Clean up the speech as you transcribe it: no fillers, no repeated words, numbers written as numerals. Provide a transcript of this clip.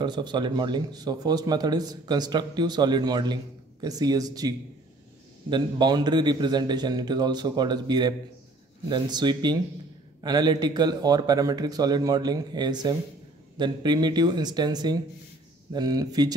Of solid modeling. So first method is constructive solid modeling, okay, CSG. Then boundary representation, it is also called as BREP. Then sweeping, analytical or parametric solid modeling, ASM. Then primitive instancing, then feature.